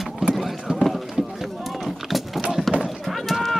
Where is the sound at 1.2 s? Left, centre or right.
Centre.